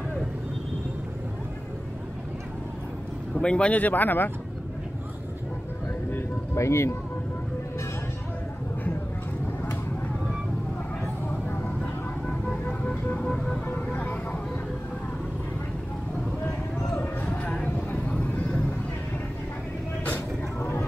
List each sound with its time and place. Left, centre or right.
3.3 s speech: centre
3.7 s speech: left
6.5 s speech: left
12.6 s music: left
13.6 s vehicle: left
17.0 s a sound: left
17.4 s vehicle: centre